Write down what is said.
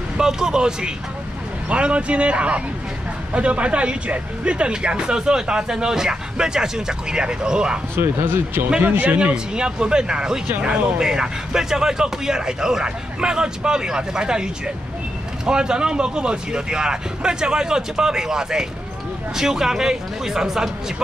无骨无刺，我来讲真的啦吼，啊，就白带鱼卷，你等于盐烧烧的打真好食，欲食时阵食几粒的就好啊。所以它是九天玄女。钱啊，骨欲拿来，火气来无白啦，欲食我阁几仔来就好啦，莫讲一包卖偌济白带鱼卷，完全拢无骨无刺就对啊啦。欲食我阁一包卖偌济，手工的贵33，一包。